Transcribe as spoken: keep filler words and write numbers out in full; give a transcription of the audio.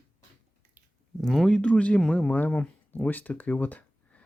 Ну і, друзі, ми маємо ось такий от.